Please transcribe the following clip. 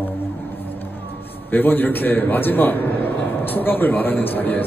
매번 이렇게 마지막 소감을 말하는 자리에서.